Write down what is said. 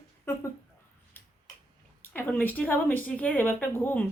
এখন মিষ্টি খাবো, মিষ্টি খেয়ে দেবো একটা ঘুম।